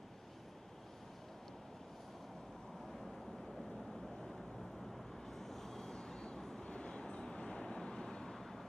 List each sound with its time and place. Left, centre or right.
4.9 s vehicle: centre